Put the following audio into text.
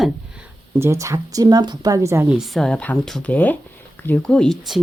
이제 작지만 붙박이장이 있어요. 방 2개. 그리고 2층.